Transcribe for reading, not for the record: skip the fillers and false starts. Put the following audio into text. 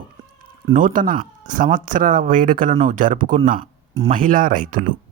నూతన సంవత్సర వేడుకలను జరుపుకున్న మహిళా రైతులు.